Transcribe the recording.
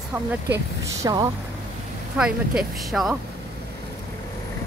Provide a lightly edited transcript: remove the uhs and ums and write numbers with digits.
On the gift shop, Cromer gift shop.